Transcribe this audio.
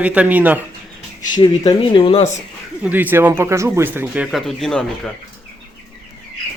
Вітамінах. Ще вітаміни у нас. Ну, дивіться, я вам покажу быстренько, яка тут динаміка.